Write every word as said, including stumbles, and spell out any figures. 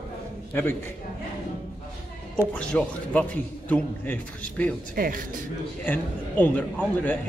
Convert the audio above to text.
Heb ik opgezocht wat hij toen heeft gespeeld. Echt? En onder andere.